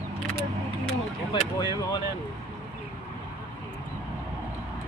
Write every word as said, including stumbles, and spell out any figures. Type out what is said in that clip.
Okay, Bohem Holland.